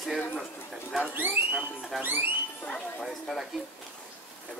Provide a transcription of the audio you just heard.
La hospitalidad que nos están brindando para estar aquí.